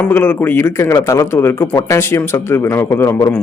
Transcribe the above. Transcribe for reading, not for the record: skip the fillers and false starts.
நரம்புகள் இருக்கக்கூடிய இறுக்கங்களை தளர்த்துவதற்கு பொட்டாசியம் சத்து நமக்கு வந்து ரொம்ப ரொம்ப